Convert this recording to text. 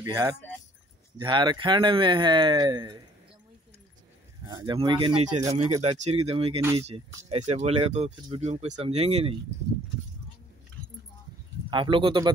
बिहार झारखंड में है। हाँ, जमुई के नीचे, जमुई के दक्षिण के जमुई के नीचे। ऐसे बोलेगा तो फिर वीडियो में कोई समझेंगे नहीं। आप लोग को तो।